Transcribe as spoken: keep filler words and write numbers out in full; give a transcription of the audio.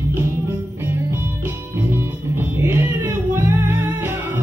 Anywhere.